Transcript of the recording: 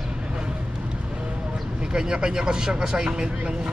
May kanya-kanya kasi siyang assignment ng